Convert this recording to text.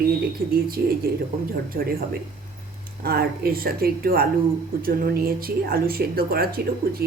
রেখে দিয়েছি, এই যে এরকম ঝরঝরে হবে। আর এর সাথে একটু আলু কুচোনো নিয়েছি, আলু সেদ্ধ করা ছিল, কুচিয়ে।